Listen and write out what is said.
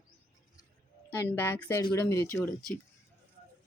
And back side కూడా మీరు చూడొచ్చు.